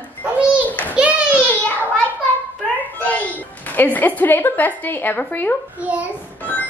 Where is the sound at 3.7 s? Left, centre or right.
Left.